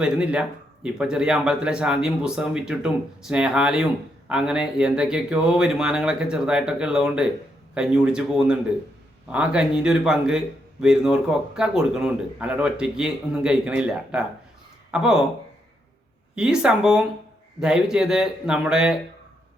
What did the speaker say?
വരുന്നില്ല. ഇപ്പോൾ ചെറിയ അമ്പലത്തിലെ ശാന്തിയും പുസ്തകം വിറ്റിട്ടും സ്നേഹാലയവും അങ്ങനെ എന്തൊക്കെയൊക്കെയോ വരുമാനങ്ങളൊക്കെ ചെറുതായിട്ടൊക്കെ ഉള്ളതുകൊണ്ട് കഞ്ഞി കുടിച്ച് പോകുന്നുണ്ട്. ആ കഞ്ഞീന്റെ ഒരു പങ്ക് വരുന്നവർക്കൊക്കെ കൊടുക്കണമുണ്ട്, അല്ലാതെ ഒറ്റയ്ക്ക് ഒന്നും കഴിക്കണില്ല കേട്ടാ. അപ്പോൾ ഈ സംഭവം ദയവ് ചെയ്ത് നമ്മുടെ